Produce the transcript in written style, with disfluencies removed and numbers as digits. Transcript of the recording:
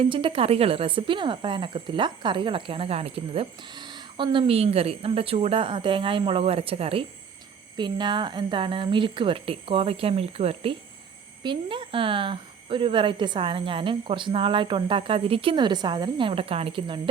ലഞ്ചിന്റെ കറികൾ, റെസിപ്പിന് പറയാനൊക്കത്തില്ല, കറികളൊക്കെയാണ് കാണിക്കുന്നത്. ഒന്ന് മീൻ കറി, നമ്മുടെ ചൂട തേങ്ങായും മുളകും അരച്ച കറി. പിന്നെ എന്താണ് മെഴുക്ക് പുരട്ടി, കോവയ്ക്ക മെഴുക്ക് പുരട്ടി. പിന്നെ ഒരു വെറൈറ്റി സാധനം ഞാൻ കുറച്ച് നാളായിട്ട് ഉണ്ടാക്കാതിരിക്കുന്ന ഒരു സാധനം ഞാൻ ഇവിടെ കാണിക്കുന്നുണ്ട്.